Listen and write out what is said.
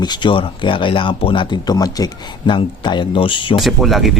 Mixture. Kaya kailangan po natin ito ma-check ng diagnose. Kasi po lagi.